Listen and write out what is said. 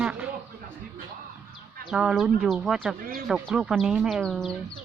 รอลุ้นอยู่ว่าจะตกลูกวันนี้ไหมเอ่ย